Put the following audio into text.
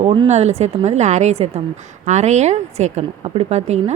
ஒன்று அதில் சேர்த்த மாதிரி இல்லை அரையை சேர்த்தோம், அரையை சேர்க்கணும். அப்படி பார்த்தீங்கன்னா.